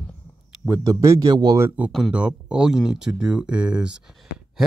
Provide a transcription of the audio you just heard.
With the Bitget wallet opened up, all you need to do is head